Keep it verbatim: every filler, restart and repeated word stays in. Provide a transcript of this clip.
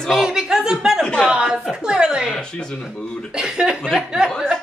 Me because of menopause, clearly. Yeah, she's in a mood. Like, what?